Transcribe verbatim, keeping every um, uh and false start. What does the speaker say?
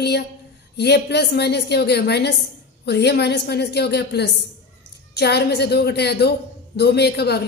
लिया, ये plus minus क्या हो गया माइनस, और ये माइनस माइनस क्या हो गया प्लस। चार में से दो घटाया दो, दो में एक का भाग।